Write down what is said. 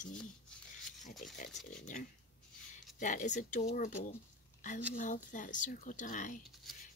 I think that's it in there. That is adorable. I love that circle die.